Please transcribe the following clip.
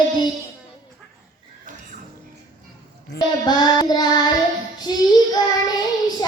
ಬಾಂದ್ರಾಯ Shri Ganesha.